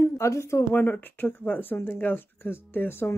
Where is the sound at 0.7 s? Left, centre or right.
Left.